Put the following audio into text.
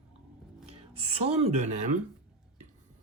Son dönem.